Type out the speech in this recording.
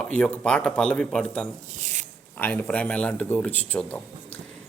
ఈ యొక్క పాట పల్లవి పాడుతాను. ఆయన ప్రేమ ఎలాంటిదో రుచి చూద్దాం.